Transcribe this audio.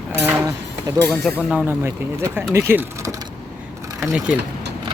या दोघांचं पण नाव नाही माहिती. याचं काय, निखिल. हा निखिल.